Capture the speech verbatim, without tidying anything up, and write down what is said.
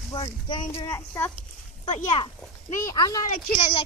We're danger and that stuff. But yeah, me, I'm not a kid. I like.